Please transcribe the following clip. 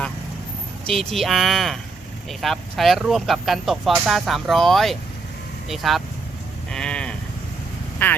GTR นี่ครับ ใช้ร่วมกับกันตก Forza 300 นี่ครับ